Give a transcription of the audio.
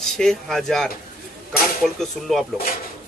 6000। कान खोल के सुन लो आप लोग।